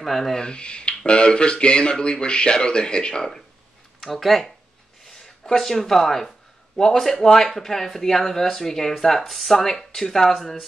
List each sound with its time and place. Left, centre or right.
0.0 s speech: centre
0.4 s speech: left
4.0 s speech: centre